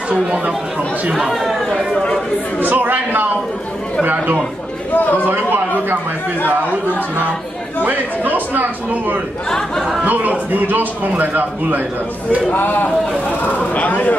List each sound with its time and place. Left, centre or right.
0.1 s speech: right
2.6 s a man's voice: right
4.9 s speech: left
5.3 s a man's voice: right
7.8 s a man's voice: right
9.5 s speech: centre
10.0 s a man's voice: right
12.5 s speech: left